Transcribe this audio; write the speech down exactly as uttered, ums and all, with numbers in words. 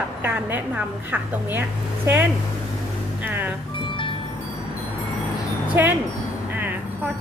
การแนะนำค่ะตรงนี้เช่น อ่า เช่นอ่าข้อ